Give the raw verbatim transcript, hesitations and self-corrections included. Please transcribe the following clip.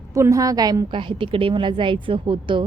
पुन्हा गायमुख आहे, तिकडे मला जायचं होतं.